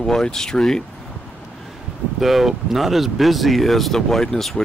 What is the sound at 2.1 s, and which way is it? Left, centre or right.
Speech, centre.